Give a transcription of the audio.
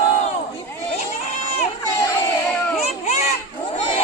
Hip hip.